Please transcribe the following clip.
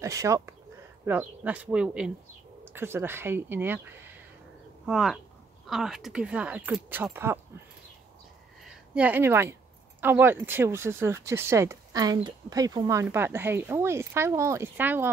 A shop. Look, that's wilting because of the heat in here. Right, I'll have to give that a good top up. Yeah, anyway, I work the tills, as I've just said, and people moan about the heat. Oh, it's so hot, it's so hot.